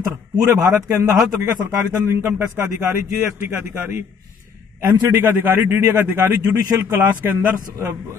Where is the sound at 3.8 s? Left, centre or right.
Right.